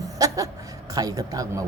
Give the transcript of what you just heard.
ใครก็ตั้งมา